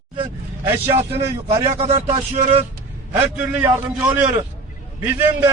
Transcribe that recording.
Eşyasını yukarıya kadar taşıyoruz. Her türlü yardımcı oluyoruz. Bizim de.